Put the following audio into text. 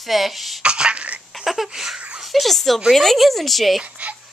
Fish. Fish is still breathing, isn't she?